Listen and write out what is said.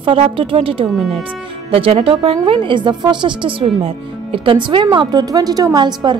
For up to 22 minutes. The Gentoo penguin is the fastest swimmer. It can swim up to 22 miles per